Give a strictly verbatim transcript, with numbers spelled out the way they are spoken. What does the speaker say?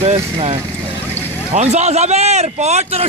Ne. Honzo, zaber, pojď.